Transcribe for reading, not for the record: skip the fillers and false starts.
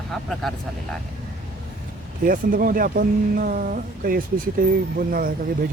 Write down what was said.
हा प्रकार झालेला आहे. या संदर्भामध्ये आपण काही SPC काही बोलणार आहे का, काही भेट?